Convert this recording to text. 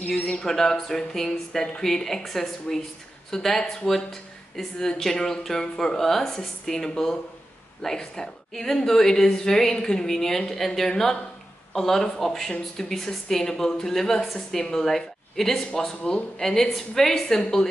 Using products or things that create excess waste. So that's what is the general term for a sustainable lifestyle. Even though it is very inconvenient and there are not a lot of options to be sustainable, to live a sustainable life, it is possible and it's very simple.